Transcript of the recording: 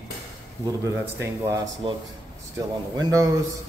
A little bit of that stained glass look still on the windows.